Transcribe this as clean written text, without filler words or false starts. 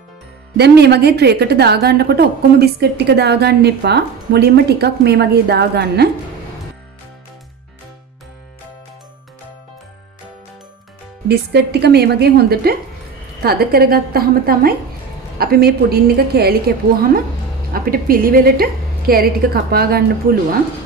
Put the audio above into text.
දැන් මේ වගේ ට්‍රේ එකට දාගන්නකොට ඔක්කොම බිස්කට් ටික දාගන්න එපා. මුලින්ම ටිකක් මේ වගේ දාගන්න. බිස්කට් ටික මේ වගේ හොඳට තද කරගත්තාම තමයි අපි මේ පුඩින් එක කෑලි කැපුවාම අපිට පිළිවෙලට කෑලි ටික කපා ගන්න පුළුවන්.